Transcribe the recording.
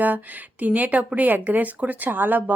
తినేటప్పుడు egg rice కూడా చాలా.